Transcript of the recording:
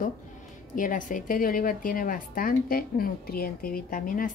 Y el aceite de oliva tiene bastante nutriente y vitamina.